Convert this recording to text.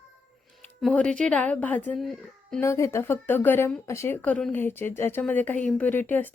मोहरीची डाळ भाजून न घेता फक्त गरम असे करून घ्यायचे, ज्याच्यामध्ये काही इम्प्युरिटी असते.